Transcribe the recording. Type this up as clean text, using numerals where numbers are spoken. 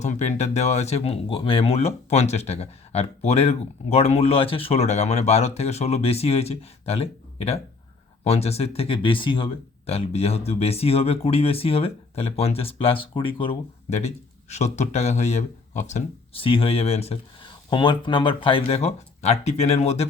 প্রথম পেনটার দেওয়া আছে মূল্য 50 টাকা, আর পরের গড় মূল্য আছে 16 টাকা, মানে 12 থেকে 16 বেশি হয়েছে, তাহলে এটা 50-এর থেকে বেশি হবে। তাহলে যেহেতু বেশি হবে, 20 বেশি হবে, তাহলে 50 প্লাস 20 করবো, that is 70 টাকা হয়ে যাবে। অপশান সি হয়ে যাবে answer. Homework number 5 দেখো, 8টি পেনের মধ্যে।